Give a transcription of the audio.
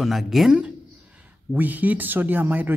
Again, we heat sodium hydrogen.